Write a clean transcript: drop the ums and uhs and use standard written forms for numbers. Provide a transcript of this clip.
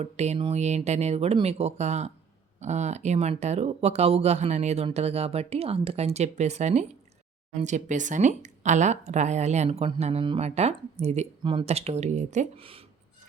కొట్టాను ఏంటనేది కూడా మీకు ఒక ఏమంటారు ఒక అవగాహన అనేది ఉంటుంది కాబట్టి అందుకని చెప్పేసని అలా రాయాలి అనుకుంటున్నాను అనమాట. ఇది ముంత స్టోరీ అయితే.